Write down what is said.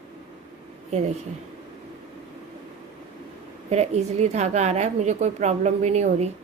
ये देखिए मेरा इजीली धागा आ रहा है, मुझे कोई प्रॉब्लम भी नहीं हो रही।